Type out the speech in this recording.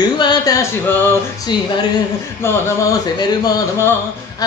私を縛るものも責めるものも。